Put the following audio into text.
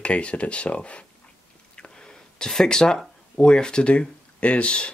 Itself. To fix that, all you have to do is